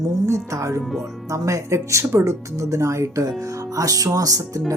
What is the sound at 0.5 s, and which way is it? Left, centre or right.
Speech, right.